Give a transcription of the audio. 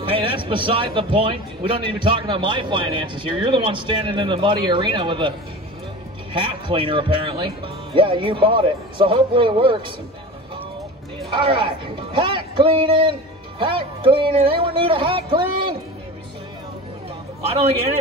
Hey, that's beside the point. We don't need to be talking about my finances here. You're the one standing in the muddy arena with a hat cleaner, apparently. Yeah, you bought it, so hopefully it works. All right, hat cleaning, hat cleaning. Anyone need a hat clean? I don't think any.